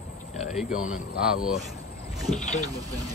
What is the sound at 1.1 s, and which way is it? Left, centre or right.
Speech, centre.